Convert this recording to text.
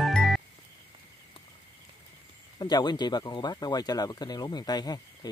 Kính chào quý anh chị bà con cô bác đã quay trở lại với kênh Đen Lúa miền Tây ha. Thì